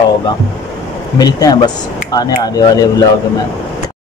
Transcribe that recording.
होगा। मिलते हैं बस आने वाले व्लॉग में।